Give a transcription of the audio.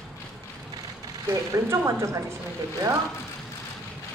네, 왼쪽 먼저 봐주시면 되고요.